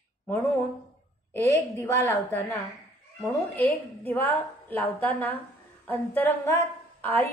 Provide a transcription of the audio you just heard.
म्हणून एक दिवा लावताना अंतरंगात आई.